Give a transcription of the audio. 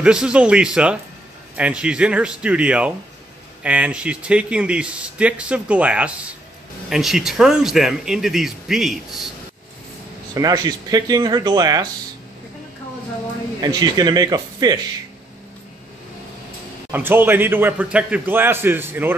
This is Elisa, and she's in her studio, and she's taking these sticks of glass, and she turns them into these beads. So now she's picking her glass, and she's going to make a fish. I'm told I need to wear protective glasses in order